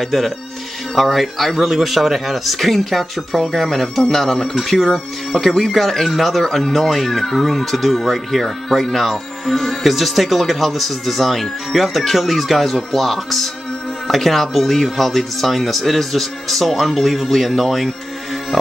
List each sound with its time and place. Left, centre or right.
0.0 s speech: centre